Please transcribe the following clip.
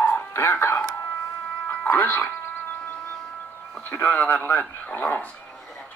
A bear cub? A grizzly? What's he doing on that ledge alone?